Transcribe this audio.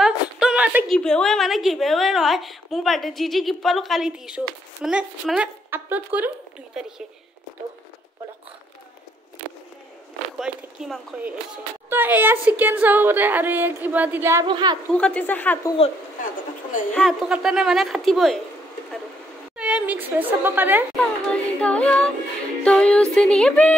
তো মই এটা গিভেৱে, মানে গিভেৱে নহয়, মোৰ বাৰ্থডে যি যি গিফ্ট পালোঁ কালি দিছোঁ, মানে আপলোড কৰিম 2 তাৰিখে। তো ব'লক দেখুৱাই কি মাংস আছে। তো এয়া চিকেন চাব পাৰে আৰু এয়া কিবা দিলে আৰু হাঁহটো কাটিছে, হাঁহটো ক'ত? হাঁহটো কাটা নাই, মানে কাটিবই। আৰু এয়া মিক্স ভেজ চাব পাৰে। তয়ো চিনিবি।